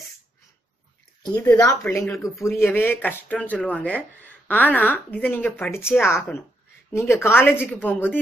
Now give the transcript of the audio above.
இதுதான் பிள்ளைங்களுக்கு புரியவே கஷ்டம்னு சொல்லுவாங்க. ஆனா இதை நீங்க படிச்சே ஆகணும். நீங்க காலேஜுக்கு போகும்போது.